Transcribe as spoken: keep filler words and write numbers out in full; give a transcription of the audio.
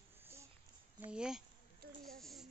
Lei.